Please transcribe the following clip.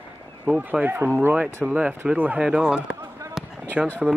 Ball played from right to left, a little head on. A chance for the